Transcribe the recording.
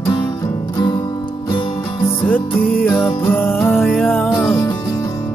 Setiap ayat.